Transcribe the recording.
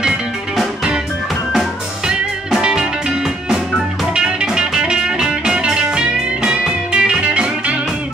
(no speech)